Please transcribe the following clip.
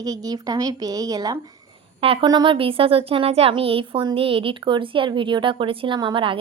Gift আমি পেয়ে গেলাম। এখন আমার বিশ্বাস হচ্ছে না যে আমি এই ফোন দিয়ে এডিট করছি আর ভিডিওটা করেছিলাম আমার আগে।